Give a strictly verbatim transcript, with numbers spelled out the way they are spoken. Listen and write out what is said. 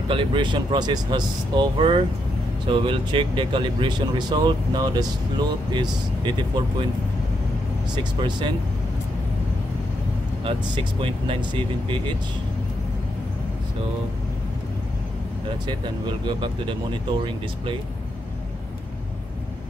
Calibration process has over. So we'll check the calibration result. Now the slope is eighty-four point six percent at six point nine seven P H. So that's it, and we'll go back to the monitoring display.